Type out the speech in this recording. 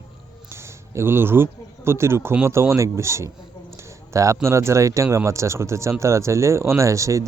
এগুলো রোগ প্রতিরোধ ক্ষমতা অনেক বেশি। তাই আপনারা যারা এই ট্যাংরা মাছ চাষ করতে চান তারা চাইলে অনায়াসে।